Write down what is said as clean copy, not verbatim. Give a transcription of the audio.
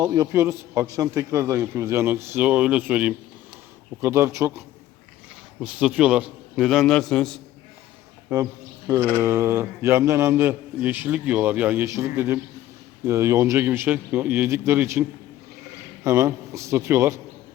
Yapıyoruz. Akşam tekrardan yapıyoruz. Yani size öyle söyleyeyim. O kadar çok ıslatıyorlar. Neden derseniz hem yemden hem de yeşillik yiyorlar. Yani yeşillik dediğim yonca gibi şey. Yedikleri için hemen ıslatıyorlar.